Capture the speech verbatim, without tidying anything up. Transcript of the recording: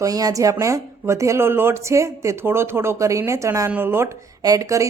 તો અહીંયા જે આપણે વધેલો લોટ છે તે થોડો થોડો કરીને ચણાનો લોટ એડ કરી.